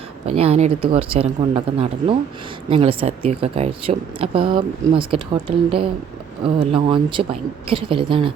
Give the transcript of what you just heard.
അപ്പോൾ ഞാനെടുത്ത് കുറച്ച് നേരം കൊണ്ടൊക്കെ നടന്നു. ഞങ്ങൾ സദ്യയൊക്കെ കഴിച്ചു. അപ്പോൾ മസ്കറ്റ് ഹോട്ടലിന്റെ ലോഞ്ച് ഭയങ്കര വലുതാണ്.